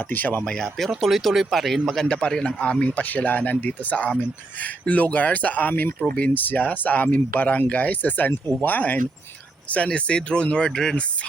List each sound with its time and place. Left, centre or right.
0.1 s speech: left
0.4 s speech: centre
0.9 s speech: centre
2.1 s speech: left
6.3 s speech: left; by 10.9 s centre